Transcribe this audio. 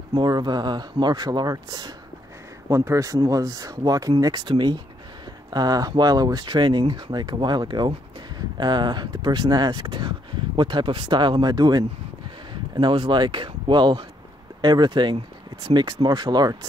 More of a martial arts. One person was walking next to me while I was training, like a while ago. The person asked, what type of style am I doing? And I was like, well, everything. It's mixed martial arts.